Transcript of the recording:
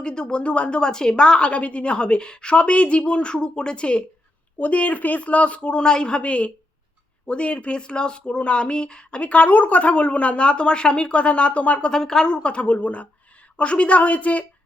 কিন্তু বন্ধু বান্ধব আছে বা আগামী দিনে হবে, সবেই জীবন শুরু করেছে। ওদের ফেস লস করো না এইভাবে, ওদের ফেস লস করো না। আমি আমি কারুর কথা বলবো না, না তোমার স্বামীর কথা, না তোমার কথা, আমি কারুর কথা বলবো না। অসুবিধা হয়েছে।